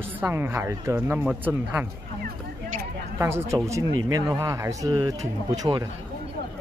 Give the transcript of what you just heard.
上海的那么震撼，但是走进里面的话还是挺不错的。